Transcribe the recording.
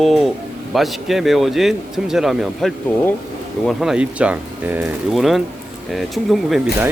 맛있게 매워진 틈새라면 팔도 요건 하나 입장. 예, 요거는 충동구매입니다.